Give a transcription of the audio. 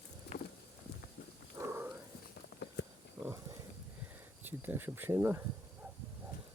О, чи те шипшина.